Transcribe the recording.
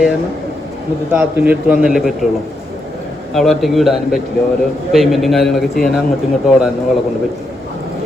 കാരണം നമുക്ക് കാത്തുവിന്റെ അടുത്ത് വന്നല്ലേ പറ്റുള്ളൂ. അവിടെ ഒറ്റയ്ക്ക് വിടാനും പറ്റില്ല. ഓരോ പേയ്മെൻറ്റും കാര്യങ്ങളൊക്കെ ചെയ്യാൻ അങ്ങോട്ടും ഇങ്ങോട്ടും ഓടാനും അവളെ കൊണ്ട് പറ്റില്ല.